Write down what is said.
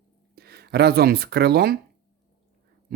Разом з крилом.